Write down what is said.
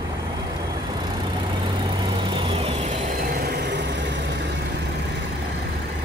(no speech)